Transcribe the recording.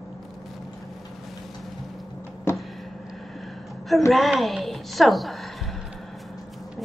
All right, so.